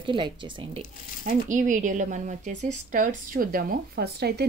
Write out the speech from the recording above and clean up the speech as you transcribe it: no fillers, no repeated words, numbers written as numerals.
Like చేసేయండి. And ఈ వీడియోలో మనం వచ్చేసి స్టడ్స్ చూద్దాము. ఫస్ట్ అయితే